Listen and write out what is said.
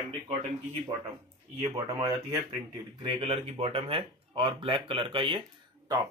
Cambric cotton की ही bottom, ये bottom आ जाती है printed, grey colour की बॉटम है और ब्लैक कलर का ये टॉप।